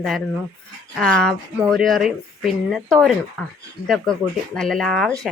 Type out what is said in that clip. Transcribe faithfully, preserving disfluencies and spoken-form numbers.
എന്തായിരുന്നു, മോരുകറിയും പിന്നെ തോരനും, ആ ഇതൊക്കെ കൂട്ടി നല്ല ലാവിഷായി.